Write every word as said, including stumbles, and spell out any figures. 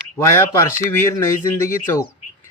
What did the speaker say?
वाया पारशी विहीर, नई जिंदगी चौक.